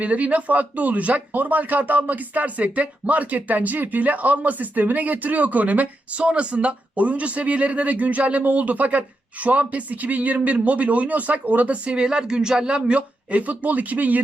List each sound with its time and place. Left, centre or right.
0.0 s speech: right